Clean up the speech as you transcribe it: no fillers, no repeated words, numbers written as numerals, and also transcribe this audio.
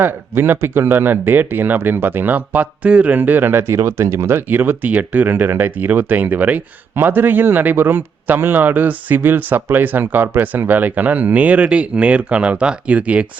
விண்ணப்பிக்கின்றன date என்ன அப்படின்னு பார்த்தீங்கன்னா 10/2/2025 முதல் 28/2/2025 வரை மதுரையில் நடைபெறும் Tamil Nadu civil supplies and corporation வேலைக்கான நேரடி நேர்காணல் தான் இதுக்கு.